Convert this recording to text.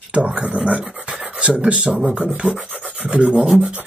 darker than that. So this time I'm going to put the blue on.